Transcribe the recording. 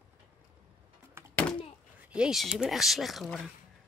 Nee. Jezus, ik ben echt slecht geworden.